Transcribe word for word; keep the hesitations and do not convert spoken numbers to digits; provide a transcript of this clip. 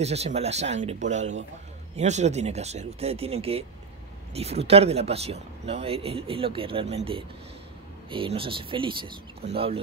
Se hace mala sangre por algo y no se lo tiene que hacer. Ustedes tienen que disfrutar de la pasión, ¿no? Es, es, es lo que realmente eh, nos hace felices. Cuando hablo